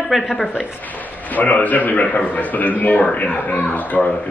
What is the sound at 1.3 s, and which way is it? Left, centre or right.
Speech, left.